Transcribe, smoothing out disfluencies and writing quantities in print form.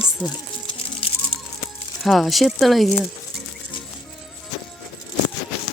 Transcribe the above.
मस्त झालं. हा, शेततळ आहे ते.